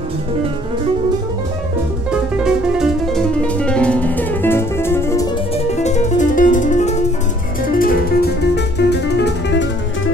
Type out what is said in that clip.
(no speech)